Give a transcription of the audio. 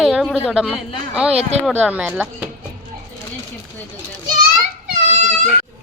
ಹೇಳ್ಬಿಡು ದೊಡ್ಡಮ್ಮ. ಹ್ಞೂ, ಎತ್ತಿಡ್ಬಿಡು ದೊಡ್ಡಮ್ಮ ಎಲ್ಲ.